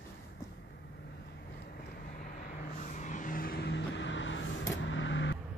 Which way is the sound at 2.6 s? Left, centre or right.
Left.